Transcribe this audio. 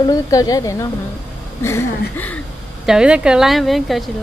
Lub kaw để nó hả? Chở cái cơ lái với cơ chỉ.